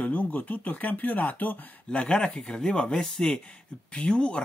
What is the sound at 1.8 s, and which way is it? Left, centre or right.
Speech, centre.